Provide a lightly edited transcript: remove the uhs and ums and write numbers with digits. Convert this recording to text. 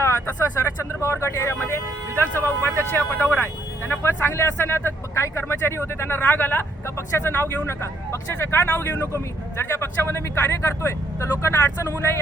तसं शरदचंद्र पवार गट एरियामध्ये विधानसभा उपाध्यक्ष या पदावर आहे. त्यांना पद चांगले असताना तर काही कर्मचारी होते, त्यांना राग आला का पक्षाचं नाव घेऊ नका. पक्षाचं का नाव घेऊ नको मी? जर त्या पक्षामध्ये मी कार्य करतोय तर लोकांना अडचण होऊ नये.